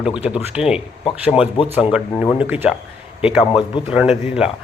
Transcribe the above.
निवडणुकीच्या दृष्टीने पक्ष मजबूत संघटन निवडणुकीच्या एका मजबूत रणनीतीला.